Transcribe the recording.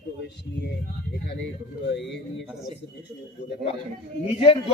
প্রবেশ নিয়ে এখানে এ নিয়ে সমস্ত কিছু বলে গেলেন। নিজের।